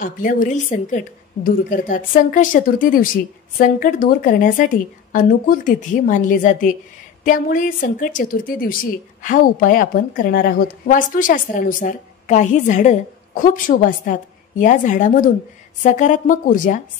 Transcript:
आपल्यावरील संकट दूर करतात. संकट चतुर्थी दिवशी संकट दूर करण्यासाठी अनुकूल तिथी मानली जाते, त्यामुळे संकट चतुर्थी दिवशी हा उपाय आपण करणार आहोत. वास्तुशास्त्रानुसार काही झाडं खूप शुभ असतात. या झाडामधून सकारात्मक ऊर्जा.